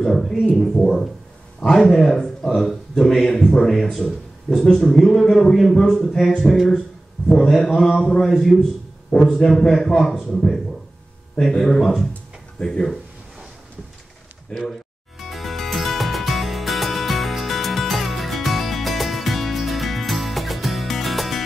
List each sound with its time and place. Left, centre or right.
0.0 s a man's voice: centre
3.3 s a man's voice: centre
3.9 s a man's voice: centre
14.5 s music: centre